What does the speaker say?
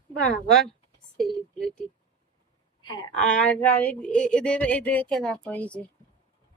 বাবা, সেলিব্রিটি। হ্যাঁ। আর এদেরকে দেখো, এই যে।